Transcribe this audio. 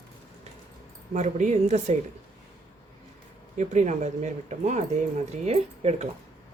மறுபடியும் இந்த சைடு எப்படி நம்ம இதுமாரி விட்டோமோ அதே மாதிரியே எடுக்கலாம்.